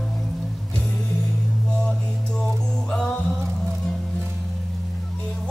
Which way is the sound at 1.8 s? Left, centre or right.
Centre.